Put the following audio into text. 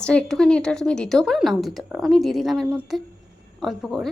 একটুখানি এটা তুমি দিতেও পারো, নাও দিতে পারো। আমি দিয়ে দিলাম এর মধ্যে অল্প করে।